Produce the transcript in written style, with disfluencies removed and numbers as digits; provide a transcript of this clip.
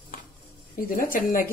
ಇದನ್ನ ಚೆನ್ನಾಗಿ.